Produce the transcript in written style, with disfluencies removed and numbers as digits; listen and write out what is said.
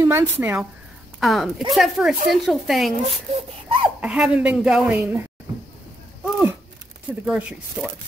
Months now. Except for essential things, I haven't been going to the grocery store.